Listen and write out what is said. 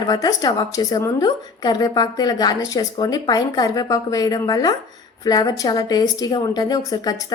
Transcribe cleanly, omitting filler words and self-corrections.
తర్వాత stove off చేసే ముందు కరివేపాకుతో ఇలా గార్నిష్ చేసుకోండి. పైన కరివేపాకు వేయడం వల్ల ఫ్లేవర్ చాలా టేస్టీగా ఉంటుంది. ఒకసారి ఖచ్చితంగా.